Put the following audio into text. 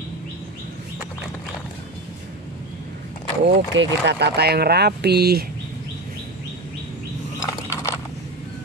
Oke, kita tata yang rapi.